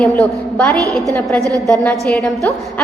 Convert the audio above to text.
భారీ ఎత్తున ప్రజలు ధర్నా చేయడంతో.